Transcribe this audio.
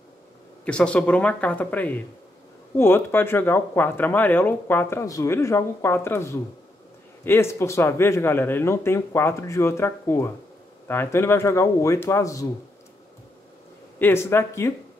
Porque só sobrou uma carta para ele. O outro pode jogar o 4 amarelo ou o 4 azul. Ele joga o 4 azul. Esse, por sua vez, galera, ele não tem o 4 de outra cor, tá? Então ele vai jogar o 8 azul. Esse daqui